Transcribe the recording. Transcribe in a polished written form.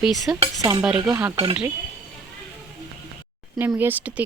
Piece ಸಾಂಬಾರಿಗೂ ಹಾಕೊಂಡ್ರಿ. ನಿಮ್ಗೆ ಎಷ್ಟು.